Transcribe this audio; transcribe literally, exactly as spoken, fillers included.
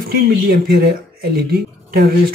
fifteen milliampere L E D, ten raised.